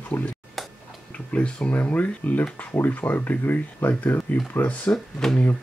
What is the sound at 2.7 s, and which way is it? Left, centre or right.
Speech, left.